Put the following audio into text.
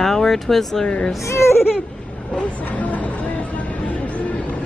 Sour Twizzlers.